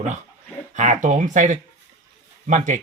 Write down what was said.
เนาะหาตัวผมใส่มั่นใจ